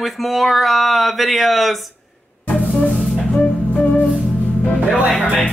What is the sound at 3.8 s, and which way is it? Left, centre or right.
Music, left.